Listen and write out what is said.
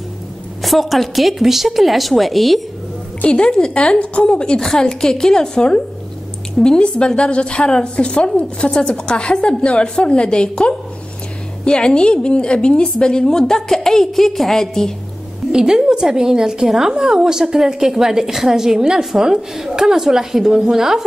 فوق الكيك بشكل عشوائي. إذا الآن قوموا بإدخال الكيك إلى الفرن. بالنسبة لدرجة حرارة الفرن فتتبقى حسب نوع الفرن لديكم، يعني بالنسبة للمدة كأي كيك عادي. إذا متابعينا الكرام، ها هو شكل الكيك بعد إخراجه من الفرن كما تلاحظون هنا.